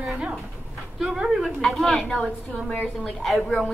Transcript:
Right now. Do a burpee with me. I can't. No, it's too embarrassing. Like everyone.